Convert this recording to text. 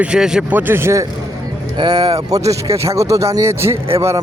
এসে 25কে স্বাগত জানিয়েছি। এবার।